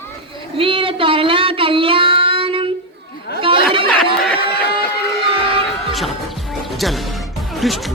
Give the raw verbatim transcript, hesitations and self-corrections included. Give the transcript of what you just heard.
మీరు త్వరలో కళ్యాణం. శాపం, జలం, ట్విస్టులు.